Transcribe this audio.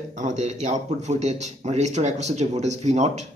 আমাদের এই output voltage, মানে রেজিস্টার অ্যাক্রসের যে voltage V naught.